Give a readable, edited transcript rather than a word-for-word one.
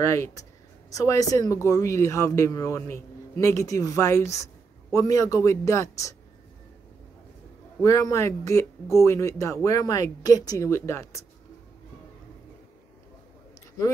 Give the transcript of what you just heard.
Right. So why send me go really have them round me? Negative vibes. Where me I go with that? Where am I going with that? Where am I getting with that?